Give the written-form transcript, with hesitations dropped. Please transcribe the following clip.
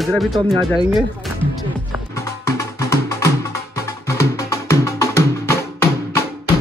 अभी तो हम यहाँ जाएंगे।